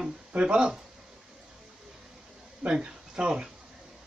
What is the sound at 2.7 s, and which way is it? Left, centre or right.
Speech, right.